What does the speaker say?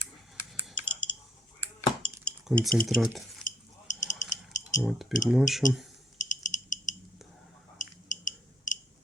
Концентрат. От, підношу.